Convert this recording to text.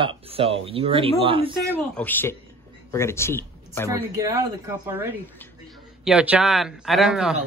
Up, so you already lost. The table. Oh shit. We're gonna cheat. It's trying to get out of the cup already. Yo, John, I don't know.